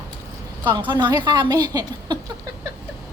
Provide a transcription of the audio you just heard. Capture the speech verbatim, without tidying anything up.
กล่องข้าวน้อยค่ะแม่